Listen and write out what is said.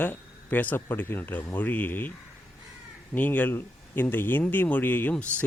பேசப்படுகின்ற மொழியில் நீங்கள் இந்த இந்தி மொழியையும்.